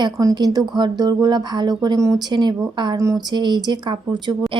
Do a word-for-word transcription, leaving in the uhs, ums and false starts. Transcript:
এখন কিন্তু ঘরদোরগুলো ভালো করে মুছে নেব। আর মুছে এই যে কাপড় চোপড়।